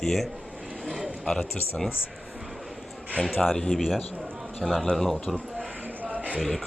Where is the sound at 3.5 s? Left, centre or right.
Centre.